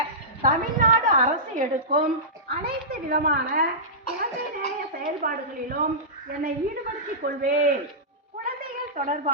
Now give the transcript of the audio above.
தமிழ்நாடு அரசு எடுக்கும் அனைத்து விதமான குழந்தை நேய செயல்பாடுகளிலும் என்னை ஈடுபடுத்திக் கொள்வேன். குழந்தைகள் தொடர்பான.